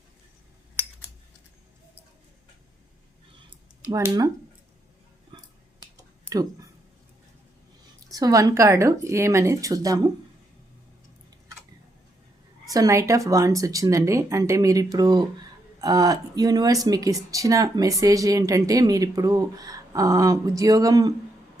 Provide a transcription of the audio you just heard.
1, 2. So one card ఏమనేది చూద్దాము. So knight of wands వచ్చిందండి. అంటే మీరు ఇప్పుడు యూనివర్స్ మీకు ఇచ్చిన మెసేజ్ ఏంటంటే, మీరు ఇప్పుడు ఉద్యోగం